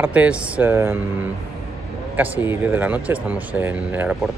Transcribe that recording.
Martes, casi 10 de la noche, estamos en el aeropuerto.